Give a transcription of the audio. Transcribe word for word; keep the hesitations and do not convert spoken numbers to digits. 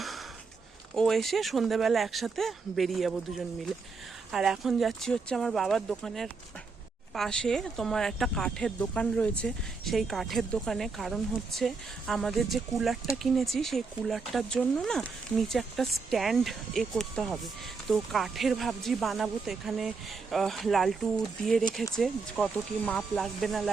ও এসে সন্ধেবেলা একসাথে বেরিয়ে যাবো দুজন মিলে। আর এখন যাচ্ছি হচ্ছে আমার বাবার দোকানের পাশে তোমার একটা কাঠের দোকান রয়েছে, সেই কাঠের দোকানে। কারণ হচ্ছে আমাদের যে কুলারটা কিনেছি সেই কুলারটার জন্য না নিচে একটা স্ট্যান্ড এ করতে হবে, তো কাঠের ভাবছি বানাবো। তো এখানে লালটু দিয়ে রেখেছে কত কি মাপ লাগবে না।